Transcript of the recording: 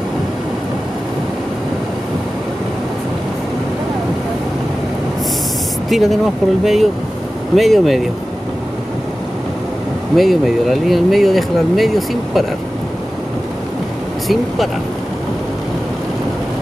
Tírate nomás por el medio, medio, medio. Medio, medio. La línea al medio, déjala al medio sin parar. Sin parar.